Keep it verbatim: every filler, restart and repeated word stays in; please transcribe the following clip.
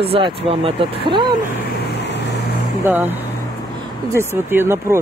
Показать вам этот храм. Да. Здесь вот я напротив.